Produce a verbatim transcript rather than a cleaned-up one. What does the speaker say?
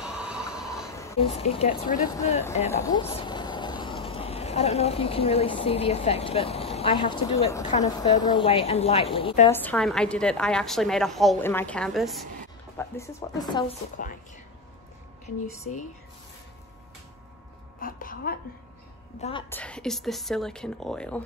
Is it gets rid of the air bubbles. I don't know if you can really see the effect, but I have to do it kind of further away and lightly. First time I did it, I actually made a hole in my canvas. But this is what the cells look like. Can you see that part? That is the silicone oil.